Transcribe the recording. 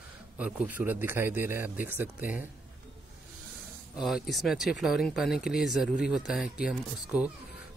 और खूबसूरत दिखाई दे रहा है, आप देख सकते हैं। और इसमें अच्छे फ्लावरिंग पाने के लिए ज़रूरी होता है कि हम उसको